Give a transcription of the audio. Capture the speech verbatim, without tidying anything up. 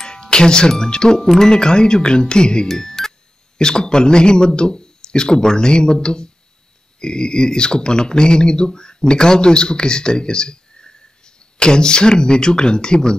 Cancer बन जाए। तो उन्होंने कहा ये जो ग्रंथि है ये, इसको पलने ही मत दो, इसको बढ़ने ही मत दो, इसको पनपने ही नहीं दो, निकाल दो इसको किसी तरीके से। कैंसर में जो ग्रंथि बन